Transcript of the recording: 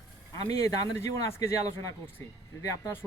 আমি এই ধানের জীবন আজকে যে আলোচনা করছি, যদি আপনারা।